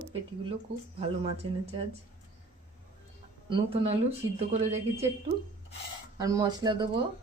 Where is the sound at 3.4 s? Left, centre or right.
Centre.